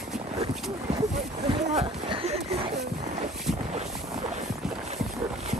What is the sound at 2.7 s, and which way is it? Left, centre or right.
Boat, right.